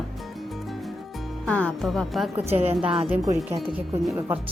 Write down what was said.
അപ്പോൾ പപ്പ എന്താ ആദ്യം കുഴിക്കകത്തേക്ക് കുറച്ച്.